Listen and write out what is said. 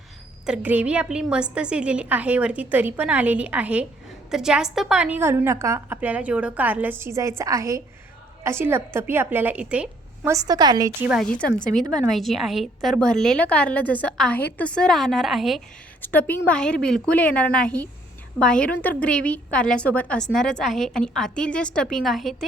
तर ग्रेव्ही आपली मस्त शिजलेली आहे, वरती तरी पण आलेली आहे. तर जास्त पाणी घालू नका, आपल्याला जेवढं कारलं शिजायचं आहे अशी लपतपी आपल्याला इथे मस्त कारल्याची भाजी चमचमीत बनवायची आहे. तर भरलेलं कारलं जसं आहे तसं राहणार आहे, स्टफिंग बाहेर बिलकुल येणार नाही. बाहेरून तर ग्रेव्ही कारल्यासोबत असणारच आहे आणि आतील जे स्टफिंग आहे ते.